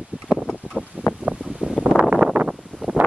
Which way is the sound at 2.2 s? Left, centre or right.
Left.